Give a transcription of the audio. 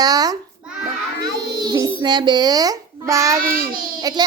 20 ને 2 22. એટલે.